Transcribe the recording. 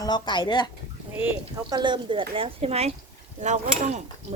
รอไก่เด้อนี่เขาก็เริ่มเดือดแล้วใช่ไหม เราก็ต้อง